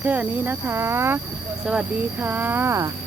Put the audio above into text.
แค่นี้นะคะ สวัสดีค่ะ